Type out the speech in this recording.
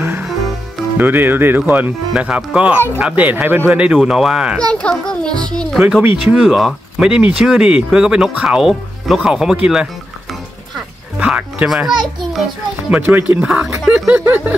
ดูดิดูดิทุกคนนะครับ ก็อัปเดตให้เพื่อนๆได้ดูเนาะว่า เพื่อนเขาก็มีชื่อ เพื่อนเขามีชื่อเหรอ ไม่ได้มีชื่อดิ เพื่อนเขาเป็นนกเขา นกเขาเขามากินเลย ผัก ผักใช่ไหม ช่วยกินไงช่วยกิน มาช่วยกินผัก